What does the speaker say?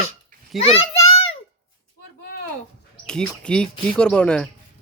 কি কর কি কি কি করবো না?